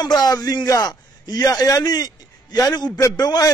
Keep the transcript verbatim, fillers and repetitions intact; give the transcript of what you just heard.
Mra vinga ya yani yani ubebe wahe.